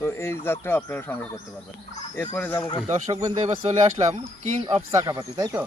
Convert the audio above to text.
তো এই জাতটাও আপনারা সংগ্রহ করতে পারবেন। এরপরে যাবো দর্শক বন্ধু, এবার চলে আসলাম কিং অফ চাকাপাতি, তাই তো?